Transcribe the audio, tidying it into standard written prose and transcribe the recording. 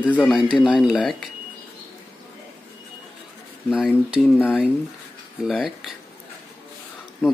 This is the 99 lakh, 99 lakh, no,